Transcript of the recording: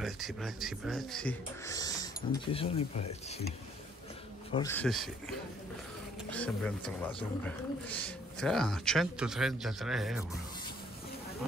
Prezzi, prezzi, prezzi. Non ci sono i prezzi. Forse sì. Forse abbiamo trovato un 133 euro.